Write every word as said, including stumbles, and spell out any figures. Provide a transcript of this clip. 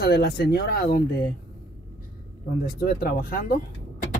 De la señora donde, donde estuve trabajando.